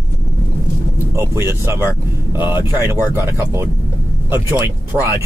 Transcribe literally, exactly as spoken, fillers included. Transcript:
Hopefully this summer, uh, trying to work on a couple of joint projects.